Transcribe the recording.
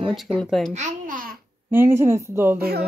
O çikolataymış. Anne. Neyin içine su doldurdun?